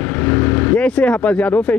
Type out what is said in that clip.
E é isso aí, rapaziada. Vou fechar.